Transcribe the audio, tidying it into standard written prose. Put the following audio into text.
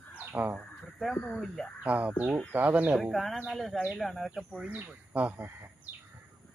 ആ. പ്രത്യേകം പൂവില്ല. ആ, പൂ കാ തന്നെയാ പൂ. കാണാൻ നല്ല സ്റ്റൈലാണ്, അതൊക്കെ പൊഴിഞ്ഞു പോയി. ആ ആ.